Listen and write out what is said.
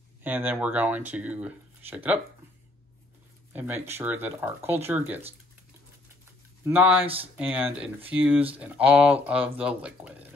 And then we're going to shake it up and make sure that our culture gets nice and infused in all of the liquid.